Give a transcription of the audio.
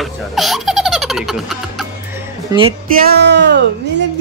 ज़्यादा। देखो नित्य मेरे।